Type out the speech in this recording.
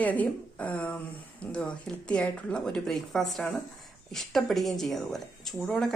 വളരെയധികം ഹെൽത്തി ആയിട്ടുള്ള ഒരു ബ്രേക്ക്ഫാസ്റ്റാണ്. ഇഷ്ടപ്പെടുകയും ചെയ്യും. അതുപോലെ ചൂടോടെ.